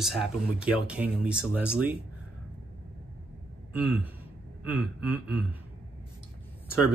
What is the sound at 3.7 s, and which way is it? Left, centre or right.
Speech, centre.